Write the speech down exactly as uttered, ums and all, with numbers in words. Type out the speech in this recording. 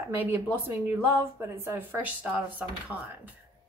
Maybe a blossoming new love, but it's a fresh start of some kind.